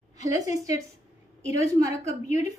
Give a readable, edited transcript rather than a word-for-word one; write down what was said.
hello sisters, ఈరోజు మరొక beautiful